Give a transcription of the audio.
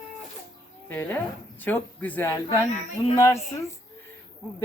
Böyle çok güzel. Ben bunlarsız bu.